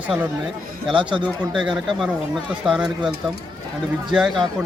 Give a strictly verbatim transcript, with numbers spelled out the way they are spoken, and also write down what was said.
ఉన్నాయి. ఎలా చదువుకుంటే కనుక మనం ఉన్నత స్థానానికి వెళ్తాం. అండ్ విద్య కాకుండా.